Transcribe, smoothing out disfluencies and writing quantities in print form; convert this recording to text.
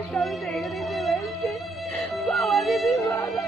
Bawa di mana?